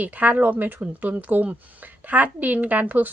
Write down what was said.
ธาตุลมเมถุนตุลกุม ธาตุดินกันพฤษ